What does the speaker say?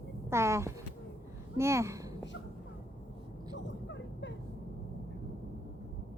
แต่ เนี่ย